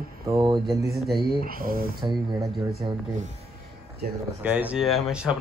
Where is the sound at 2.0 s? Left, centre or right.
Centre.